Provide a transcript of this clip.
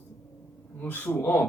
Ну що, о,